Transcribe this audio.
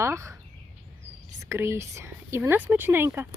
Скрізь. І вона смачненька.